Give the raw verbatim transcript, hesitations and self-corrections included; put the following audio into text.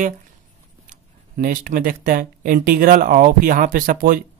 Next में देखते हैं इंटीग्रल ऑफ, यहाँ पे सपोज।